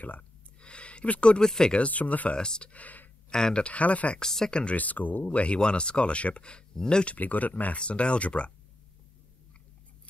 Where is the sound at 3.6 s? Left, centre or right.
Left.